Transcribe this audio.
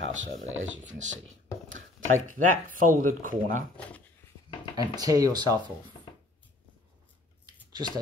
House over there, as you can see. Take that folded corner and tear yourself off. Just